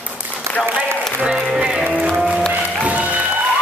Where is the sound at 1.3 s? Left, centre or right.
Centre.